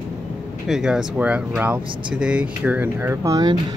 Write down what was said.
Hey guys, we're at Ralph's today here in Irvine.